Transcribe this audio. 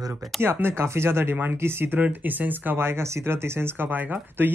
रुपए। कि आपने काफी ज्यादा डिमांड की सीतरत एसेंस कब आएगा, सीतरत एसेंस कब आएगा, तो ये।